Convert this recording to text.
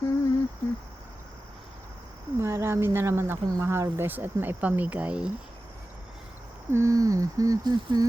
Marami na naman akong ma-harvest at maipamigay.